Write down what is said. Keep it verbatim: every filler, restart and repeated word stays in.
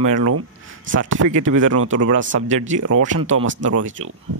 സമ്മേളനവും സർട്ടിഫിക്കറ്റ് വിതരണവും Thodupuzha sub judge Roshan Thomas നിർവഹിച്ചു.